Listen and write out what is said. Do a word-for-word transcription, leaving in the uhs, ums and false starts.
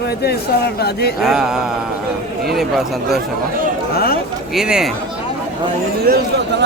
అయితే ఇస్తారంట అది. ఈయన బా సంతోషమా? ఈయనే. ఎన్ని వేలు?